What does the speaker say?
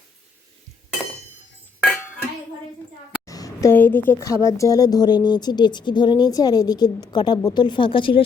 তো এইদিকে খাবার জলও ধরে নিয়েছি, ডেচকি ধরে নিয়েছি, আর এদিকে কটা বোতল ফাঁকা ছিল।